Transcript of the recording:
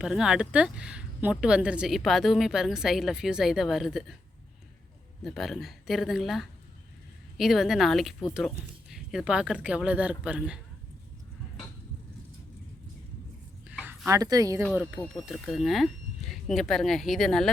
பாருங்கள், அடுத்த மொட்டு வந்துருச்சு. இப்போ அதுவுமே பாருங்கள் சைடில் ஃப்யூஸ் ஆகி தான் வருது. இந்த பாருங்கள், தெரியுதுங்களா? இது வந்து நாளைக்கு பூத்துரும். இது பார்க்குறதுக்கு எவ்வளோ இதாக இருக்குது பாருங்கள். அடுத்து இது ஒரு பூ பூத்துருக்குதுங்க. இங்கே பாருங்கள், இது நல்லா.